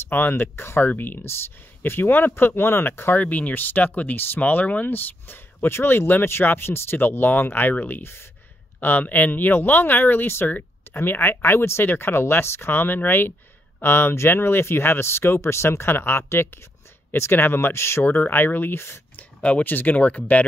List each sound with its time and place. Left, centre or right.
0.1 s speech: left
3.2 s speech: left
8.7 s speech: left
18.0 s speech: left
19.4 s speech: left